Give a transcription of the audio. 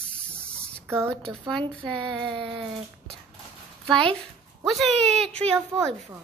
Go to fun fact 5. Was it 3 or 4 before?